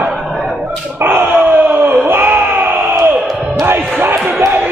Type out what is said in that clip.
Oh, whoa! Nice slap.